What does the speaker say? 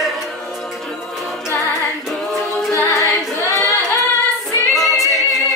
Moonlight, moonlight, mercy.